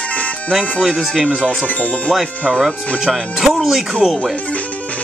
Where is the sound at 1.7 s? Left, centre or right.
Left.